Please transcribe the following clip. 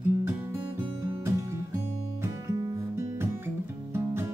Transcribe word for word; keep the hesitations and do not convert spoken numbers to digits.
(no speech)